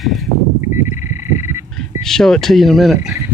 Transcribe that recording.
Show it to you in a minute.